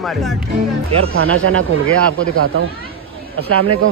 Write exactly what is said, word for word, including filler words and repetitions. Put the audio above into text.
हमारे। यार खाना शाना खुल गया, आपको दिखाता हूँ। अस्सलाम वालेकुम।